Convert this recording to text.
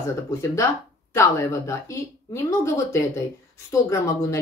Допустим, да, талая вода. И немного вот этой. 100 грамм могу налить.